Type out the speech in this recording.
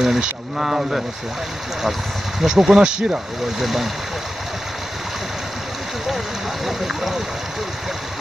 Znam, be. Znaš koliko nas šira, ovo je zajebano.